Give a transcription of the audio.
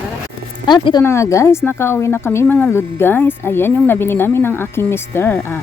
At ito na nga guys, nakauwi na kami mga lud guys. Ayan yung nabili namin ng aking mister.